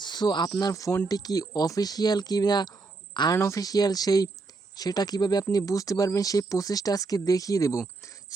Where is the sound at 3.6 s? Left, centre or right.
Left.